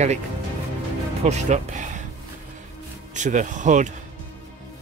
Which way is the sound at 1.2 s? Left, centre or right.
Right.